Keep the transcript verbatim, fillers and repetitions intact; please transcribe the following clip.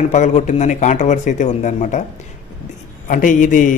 పగలగొట్టిందని controversy అయితే ఉందన్నమాట. అంటే ఇది.